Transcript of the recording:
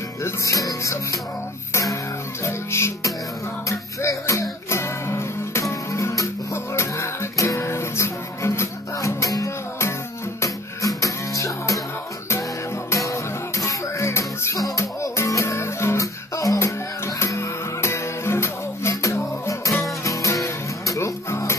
It takes a firm foundation built on faith and love. All I got is one. Oh, so never want friends forever. Oh, and heart and open door. Oh,